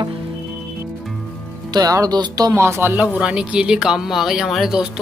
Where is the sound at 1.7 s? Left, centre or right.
Right.